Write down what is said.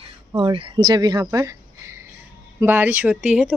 और जब यहाँ पर बारिश होती है तो।